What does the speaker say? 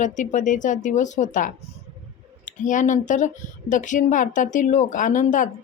प्रतिपदेचा दिवस होता. यानंतर दक्षिण भारतातील लोक आनंदात.